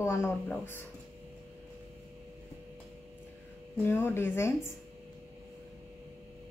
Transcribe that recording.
One over blouse. New designs.